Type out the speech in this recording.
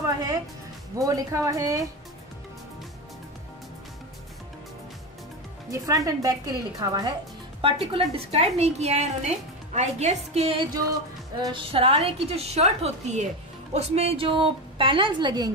हुआ है वो लिखा हुआ है, ये front end back के लिए लिखा हुआ है, पर्टिकुलर डिस्क्राइब नहीं किया है इन्होंने। I guess के जो शरारे की जो शर्ट होती है उसमें जो पैनल्स लगेंगे।